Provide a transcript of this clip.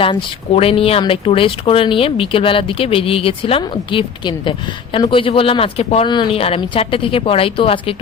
Lunch করে নিয়ে আমরা একটু রেস্ট করে নিয়ে বিকেলবেলার দিকে বেরিয়ে গেছিলাম গিফট কিনতে। কেন কই যে বললাম আজকে পড়ানো নেই, আর আমি 4টে থেকে পড়াই, তো আজকে একটু।